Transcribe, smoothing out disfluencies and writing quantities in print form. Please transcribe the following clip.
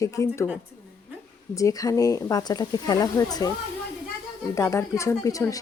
কিন্তু যেখানে বাচ্চাটাকে ফেলা হয়েছে, ওই দাদার পিছন পিছন।